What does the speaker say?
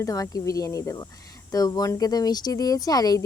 তোমাকে বিরিয়ানি দেবো। তো বোনকে তো মিষ্টি দিয়েছে, আর এই।